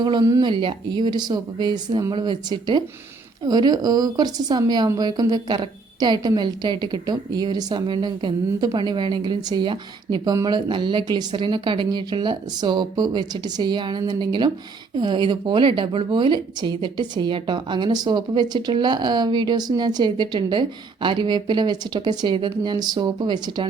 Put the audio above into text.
ങ്ങളൊന്നുമില്ല. ഈ ഒരു soap base നമ്മൾ വെച്ചിട്ട് ഒരു കുറച്ച് സമയമാകുമ്പോഴേക്കും ഇത് കറക്റ്റായിട്ട് മെൽറ്റായിട്ട് കിട്ടും. ഈ ഒരു സമയം നിങ്ങൾക്ക് എന്ത് പണി വേണമെങ്കിലും ചെയ്യാം. ഇനിയിപ്പോൾ നമ്മൾ നല്ല ഗ്ലിസറിനൊക്കെ അടങ്ങിയിട്ടുള്ള സോപ്പ് വെച്ചിട്ട് ചെയ്യുകയാണെന്നുണ്ടെങ്കിലും ഇതുപോലെ ഡബിൾ ബോയിൽ ചെയ്തിട്ട് ചെയ്യാം കേട്ടോ. അങ്ങനെ സോപ്പ് വെച്ചിട്ടുള്ള വീഡിയോസും ഞാൻ ചെയ്തിട്ടുണ്ട്. അരിവേപ്പില വെച്ചിട്ടൊക്കെ ചെയ്തത് ഞാൻ സോപ്പ് വെച്ചിട്ടാണ്.